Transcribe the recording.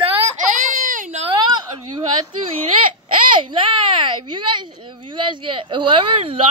No, hey, no, you have to eat it. Hey, nah. If you guys get whoever.